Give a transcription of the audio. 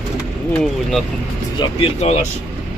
Uuu, no zapierdalasz.